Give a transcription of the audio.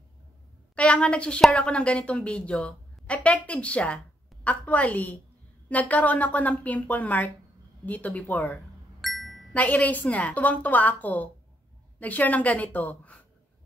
Kaya nga nagsishare ako ng ganitong video. Effective siya. Actually, nagkaroon ako ng pimple mark dito before. Na-erase niya. Tuwang-tuwa ako. Nag-share ng ganito.